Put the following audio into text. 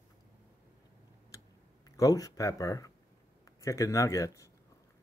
Ghost pepper chicken nuggets.